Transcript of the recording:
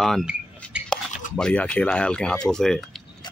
बढ़िया खेला है हल्के हाथों से।